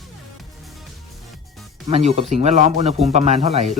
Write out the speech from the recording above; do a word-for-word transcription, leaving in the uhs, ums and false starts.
มันอยู่กับสิ่งแวดล้อมอุณหภูมิประมาณเท่าไหร่